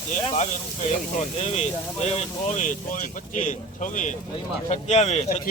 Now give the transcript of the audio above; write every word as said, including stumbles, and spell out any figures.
બાવીસ રૂપિયા, એકસો ત્રેવીસ, ત્રેવીસ, ચોવીસ, ચોવીસ, પચીસ, છવ્વીસ, સત્યાવીસ.